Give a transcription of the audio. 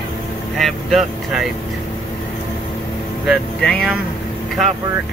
Have duct taped the damn copper